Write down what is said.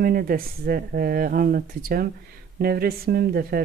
De size anlatacağım. Nevresimim de.